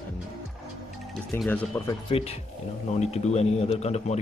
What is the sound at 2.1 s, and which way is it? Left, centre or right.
Speech, centre.